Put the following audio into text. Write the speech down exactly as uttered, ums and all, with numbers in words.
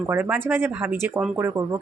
করে। মাঝে মাঝে ভাবি যে কম করে করবো।